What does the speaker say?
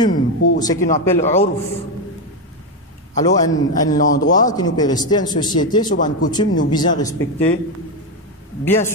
Pou seki nou apel urf. Alor, enn landrwa ki nou pe reste, enn sosiete, so bann koutim, nou bizin respekte. Biensir,